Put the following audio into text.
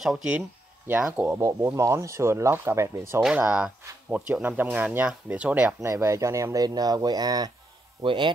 69. Giá của bộ 4 món sườn lóc cà vẹt biển số là 1.500.000 nha. Biển số đẹp này về cho anh em lên QA, QS.